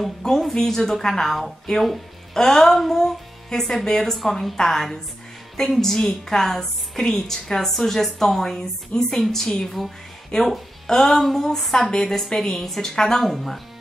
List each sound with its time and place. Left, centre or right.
0.2 s a woman's voice: centre
10.3 s a woman's voice: centre